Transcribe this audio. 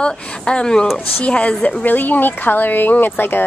She has really unique coloring. It's like a